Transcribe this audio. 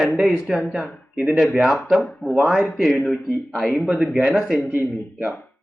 2:5 ആണ്. ഇതിന്റെ വ്യാപ്തം 3750 ഘന സെന്റിമീറ്റർ.